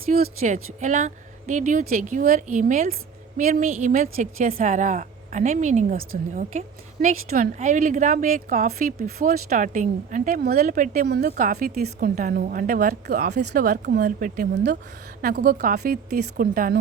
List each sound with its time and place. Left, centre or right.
0.2 s a woman's voice: right